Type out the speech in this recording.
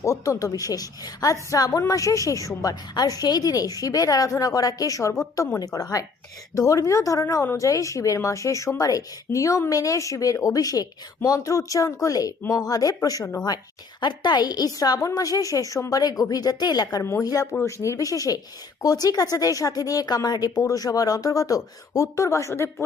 অত্যন্ত বিশেষ। আজ শ্রাবণ মাসের শেষ সোমবার, আর সেই দিনে শিবের আরাধনা করাকে সর্বোত্তম মনে করা হয়। ধর্মীয় ধারণা অনুযায়ী শিবের মাসের সোমবারে নিয়ম মেনে শিবের অভিষেক মন্ত্র উচ্চারণ করলে মহাদেব প্রসন্ন হয়। আর তাই এই শ্রাবণ মাসের শেষ সোমবারে গভীর রাতে এলাকার মহিলা পুরুষ নির্বিশেষে কচি কাচাদের সাথে নিয়ে কামারহাটি পৌরসভার অন্তর্গত উত্তর বাসুদেবপুর।